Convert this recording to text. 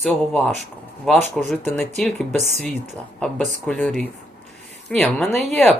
Цього важко. Важко жити не тільки без світла, а без кольорів. Ні, в мене є.